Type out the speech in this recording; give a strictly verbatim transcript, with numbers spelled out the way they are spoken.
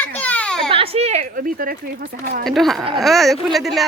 বাঁশি ভিতরে একটু হচ্ছে হাওয়া। একটু হা- ও, খুলে দিলে।